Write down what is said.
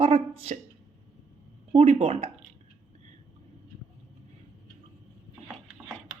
കുറച്ച് കൂടി പോണ്ട.